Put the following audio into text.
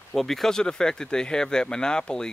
Well, because of the fact that they have that monopoly